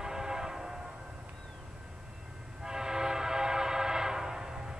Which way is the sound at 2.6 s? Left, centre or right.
Centre.